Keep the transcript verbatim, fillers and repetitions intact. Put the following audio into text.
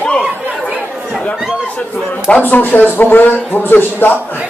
Pas son chaise pour moi, pour monsieur Chita.